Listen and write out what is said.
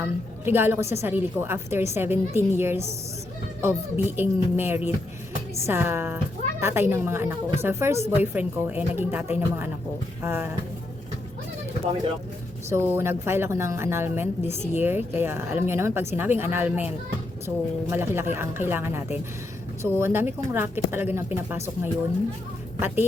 Regalo ko sa sarili ko after 17 years of being married sa tatay ng mga anak ko. Sa first boyfriend ko, eh, naging tatay ng mga anak ko. So, nag-file ako ng annulment this year. Kaya, alam niyo naman, pag sinabing annulment, so, malaki-laki ang kailangan natin. So, ang dami kong racket talaga na pinapasok ngayon. Pati